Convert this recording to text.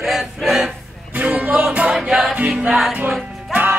Röf, röf, nyúlkon mondja a titkár, hogy.